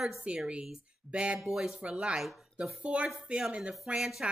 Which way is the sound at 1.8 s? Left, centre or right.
Centre.